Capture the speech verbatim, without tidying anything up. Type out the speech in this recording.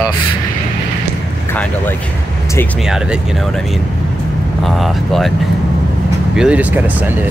Kind of like takes me out of it, you know what I mean? Uh, but really just gotta send it.